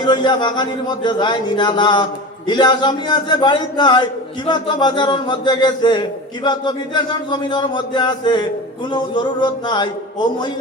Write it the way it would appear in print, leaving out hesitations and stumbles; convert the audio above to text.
লইয়া বাগানির মধ্যে যায়নি না? না। ইলা স্বামী আছে, বাড়িত নাই, কিবা তো বাজারের মধ্যে গেছে, কিবা তো বিদেশের জমিনের মধ্যে আছে, কোনো জরুরত নাই। ও মহিলা।